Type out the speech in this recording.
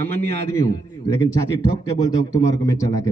सामान्य आदमी हूँ, लेकिन छाती ठोक के बोलता हूँ तुम्हारे को मैं चला के।